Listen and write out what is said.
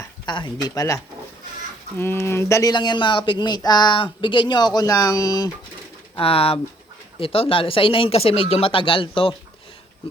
Ah, hindi pala. Dali lang yan mga kapigmate. Bigyan nyo ako ng ito, lalo, sa inahin kasi medyo matagal to.